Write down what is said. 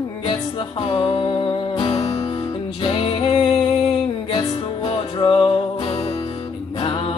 Gets the home, and Jane gets the wardrobe, and now.